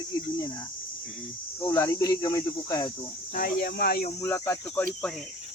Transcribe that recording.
કીધું ને ના કહું લારી બેલી ગમે તે કોકાય હતો. હા, એમાં આવી મુલાકાત તો કરવી પડે.